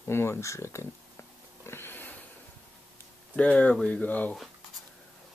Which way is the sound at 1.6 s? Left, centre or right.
Left.